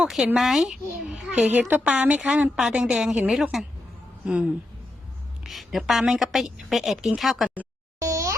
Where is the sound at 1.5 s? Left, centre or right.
Right.